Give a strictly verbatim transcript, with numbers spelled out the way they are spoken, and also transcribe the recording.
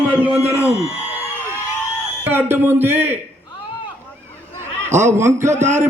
వందనం. అడ్డముంది ఆ వంక దారి.